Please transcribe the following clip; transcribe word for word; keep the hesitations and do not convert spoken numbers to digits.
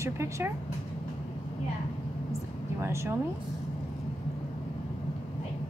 Your picture? Yeah. Is it, do you want to show me?